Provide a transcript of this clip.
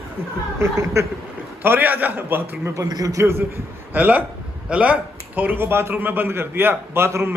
थोड़ी आजा, बाथरूम में बंद कर दिया उसे। हेलो हेलो, थोरू को बाथरूम में बंद कर दिया, बाथरूम।